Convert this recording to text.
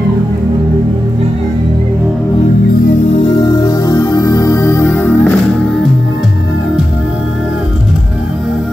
(no speech)